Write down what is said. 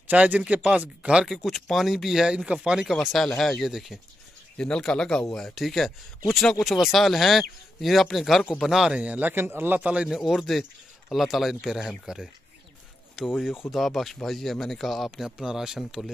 चाहे जिनके पास घर के कुछ पानी भी है, इनका पानी का वसाइल है, ये देखें ये नलका लगा हुआ है, ठीक है, कुछ ना कुछ वसाइल हैं, ये अपने घर को बना रहे हैं, लेकिन अल्लाह ताला इन्हें और दे, अल्लाह ताला इन पे रहम करे। तो ये खुदा बख्श भाई है, मैंने कहा आपने अपना राशन तो ले।